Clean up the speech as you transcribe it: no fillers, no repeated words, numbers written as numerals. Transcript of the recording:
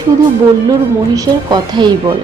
শুধু বল্লুর মহিষের কথাই বলে।